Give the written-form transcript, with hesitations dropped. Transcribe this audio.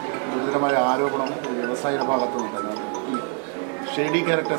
ഗുരുതരമായ ആരോപണം ഒരു വ്യവസായിയുടെ ഭാഗത്തു നിന്നുണ്ടായിരുന്നു. ഈ ഷെയ്ഡി ക്യാരക്ടേഴ്സ്.